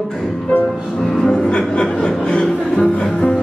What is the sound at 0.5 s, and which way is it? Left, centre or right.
Music, left.